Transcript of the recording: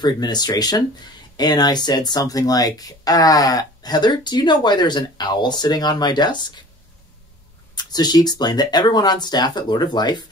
For administration. And I said something like, Heather, do you know why there's an owl sitting on my desk? So she explained that everyone on staff at Lord of Life